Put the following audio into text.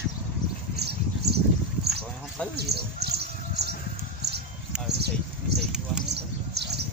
Còn không tứ gì đâu. Nó xì qua không tứ.